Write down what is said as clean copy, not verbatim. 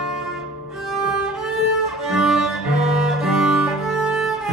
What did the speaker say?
(no speech)